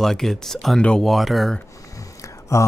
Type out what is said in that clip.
Like it's underwater.